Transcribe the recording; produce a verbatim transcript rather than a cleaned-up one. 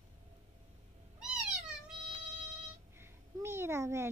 Mira.